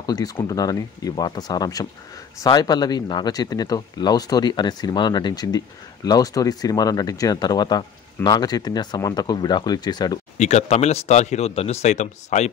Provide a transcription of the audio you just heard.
తీసుకుంటున్నారని ఈ వార్త సారాంశం. సాయి పల్లవి నాగచైతన్యతో లవ్ స్టోరీ అనే సినిమాలో నటించింది. లవ్ స్టోరీ సినిమాలో నటించిన తర్వాత నాగచైతన్య సమంతకు విడాకులు ఇచ్చేశాడు. ఇక తమిళ స్టార్ హీరో ధనుష్ సైతం సాయి